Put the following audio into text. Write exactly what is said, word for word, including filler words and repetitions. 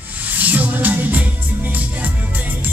ช่วงเวลาดีๆที่มีกัน